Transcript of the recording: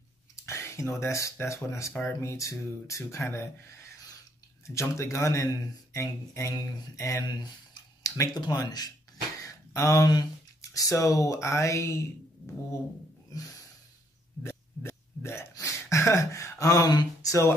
You know, that's what inspired me to kind of jump the gun and make the plunge. So I will. So